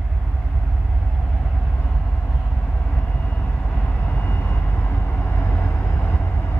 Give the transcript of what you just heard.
(no speech)